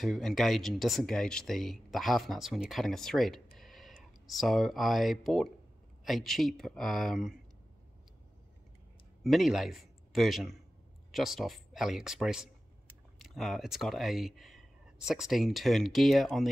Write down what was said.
To engage and disengage the half nuts when you're cutting a thread. So I bought a cheap mini lathe version just off AliExpress. It's got a 16 turn gear on the